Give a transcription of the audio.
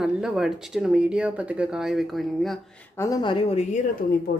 நல்லா வடிச்சிட்டு நம்ம இடியாப்பத்துக்கு காய வைக்கோம் இல்லைங்களா, அந்த மாதிரி ஒரு ஈர துணி போட்டு.